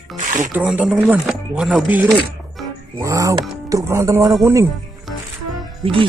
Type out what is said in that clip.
Truk tronton teman-teman, warna biru. Wow, truk tronton warna kuning. Widih.